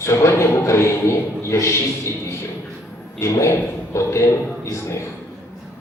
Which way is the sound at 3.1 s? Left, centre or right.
Left.